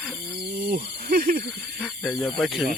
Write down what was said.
โอ้ ได้เหยื่อปลาเข็ง